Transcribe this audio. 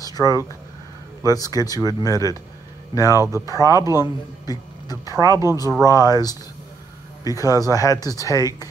Stroke. Let's get you admitted. Now, the problems arise because I had to take